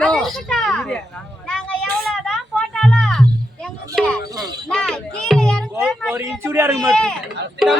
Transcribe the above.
இருக்கட்டும். நாங்க எவ்வளவுதான் போட்டாலும் எங்களுக்கு நான் கீழே இறங்கவே ஒரு இன்ச்சுரியா இருக்க மாட்டேங்குது.